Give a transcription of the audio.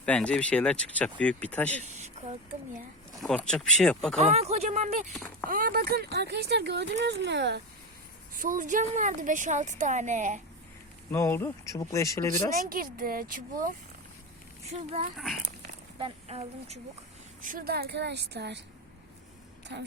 Bence bir şeyler çıkacak. Büyük bir taş. Üf, korktum ya. Korkacak bir şey yok. Bakalım. Aa, kocaman bir. Aa, bakın arkadaşlar, gördünüz mü? Solucan vardı 5-6 tane. Ne oldu? Çubukla eşele biraz. İçine girdi çubuğum. Şurada. Ben aldım çubuk. Şurada arkadaşlar. Tam.